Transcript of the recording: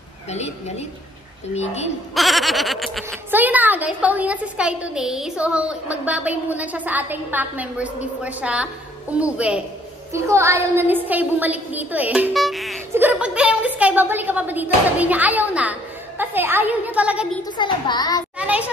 Galit, galit. Tumigil. So yun na nga guys, pauwi na si Sky today. So magbabay muna siya sa ating pack members before siya umuwi. Feel ko ayaw na ni Sky bumalik dito eh. Siguro pag tinanong ni Sky, babalik ka pa ba dito? Sabihin niya ayaw na. Kasi ayaw niya talaga dito sa labas. Sanay siya.